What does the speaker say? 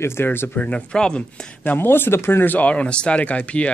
If there's a printer problem. Now, most of the printers are on a static IP.